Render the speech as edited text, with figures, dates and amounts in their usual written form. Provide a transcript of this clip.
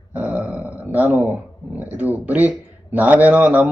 ನಾನು ಇದು ಬರೀ ನಾವೇನೋ ನಮ್ಮ.